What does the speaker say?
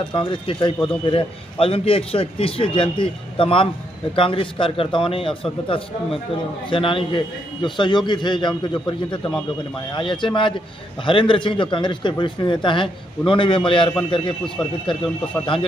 कांग्रेस के कई पदों पर रहे। आज उनकी 131वीं जयंती तमाम कांग्रेस कार्यकर्ताओं ने और स्वतंत्रता सेनानी के जो सहयोगी थे या उनके जो परिजन थे तमाम लोगों ने मनाया। आज ऐसे में आज हरेंद्र सिंह जो कांग्रेस के वरिष्ठ नेता हैं, उन्होंने भी माल्यार्पण करके पुष्प अर्पित करके उनको श्रद्धांजलि।